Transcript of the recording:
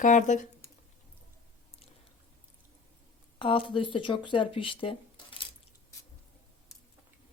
Çıkardık. Altı da üstü çok güzel pişti.